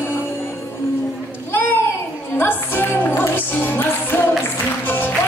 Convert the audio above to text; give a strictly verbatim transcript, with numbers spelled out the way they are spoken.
Nasıl hoş, nasılsın?